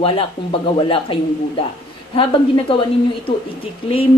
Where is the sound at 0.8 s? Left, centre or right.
Left.